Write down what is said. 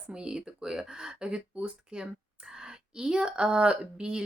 Моєї такої відпустки. І